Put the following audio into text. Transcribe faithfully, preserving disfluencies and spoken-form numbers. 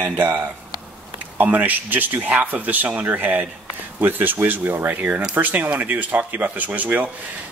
And uh, I'm going to just do half of the cylinder head with this Whizzwheel right here. And the first thing I want to do is talk to you about this Whizzwheel.